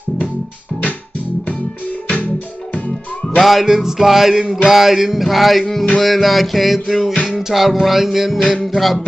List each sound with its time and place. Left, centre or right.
3.3 s music: centre